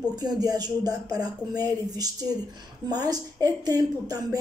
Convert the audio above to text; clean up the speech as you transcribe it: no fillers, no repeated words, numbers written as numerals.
Pouquinho de ajuda para comer e vestir, mas é tempo também.